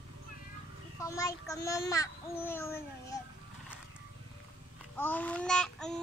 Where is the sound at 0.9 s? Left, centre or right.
Centre.